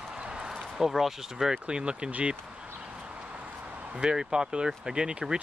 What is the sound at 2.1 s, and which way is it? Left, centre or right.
Speech, right.